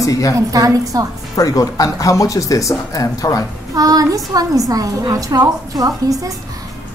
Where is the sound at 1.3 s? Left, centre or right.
Left.